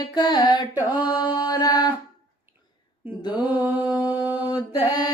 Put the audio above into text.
कटोरा दूध।